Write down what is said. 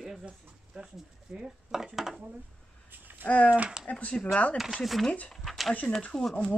Eerst desinfecteert voordat je gaat rollen? In principe wel, in principe niet. Als je het gewoon omhoog.